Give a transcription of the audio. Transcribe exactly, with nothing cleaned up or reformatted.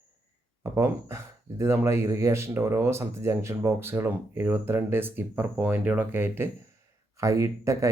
അപ്പം ഇത് നമ്മളെ ഇറിഗേഷന്റെ ഓരോ സ്ഥലത്ത് ജംഗ്ഷൻ ബോക്സുകളും എഴുപത്തിരണ്ട് സ്കിപ്പർ പോയിന്റുകളൊക്കെ ആയിട്ട് ഹൈടെക്.